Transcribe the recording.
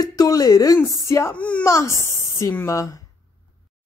Tolerância máxima.